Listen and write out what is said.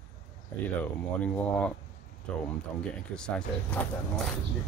喺呢度 morning walk 做唔同嘅 exercise。